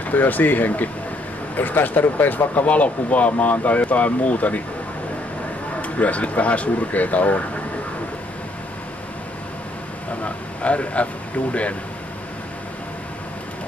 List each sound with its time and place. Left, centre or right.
0.0 s speech: left
5.8 s speech: left
10.2 s speech: left